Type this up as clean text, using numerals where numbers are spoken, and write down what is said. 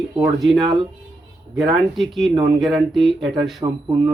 Original, guarantee কি non guarantee, এটার সম্পূর্ণ।